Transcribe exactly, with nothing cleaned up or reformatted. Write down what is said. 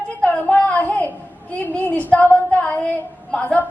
तळमळ आहे की मी निष्ठावंत आहे, माझा.